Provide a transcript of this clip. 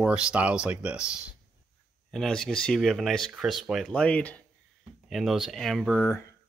Styles like this. And as you can see, we have a nice crisp white light and those amber